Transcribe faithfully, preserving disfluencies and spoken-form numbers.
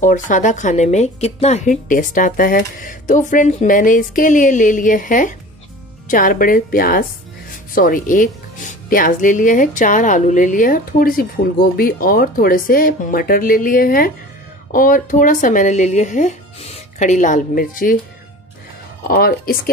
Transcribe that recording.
और सादा खाने में कितना ही टेस्ट आता है। तो फ्रेंड्स, मैंने इसके लिए ले लिया है चार बड़े प्याज, सॉरी एक प्याज ले लिया है, चार आलू ले लिए हैं, थोड़ी सी फूल गोभी और थोड़े से मटर ले लिए हैं और थोड़ा सा मैंने ले लिया है खड़ी लाल मिर्ची। और इसके